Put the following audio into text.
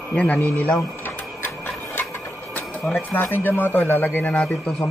Yan, naninilaw. So next natin dyan mga tol, lalagay na natin itong